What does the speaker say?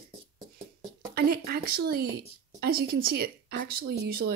And it actually, as you can see, it actually usually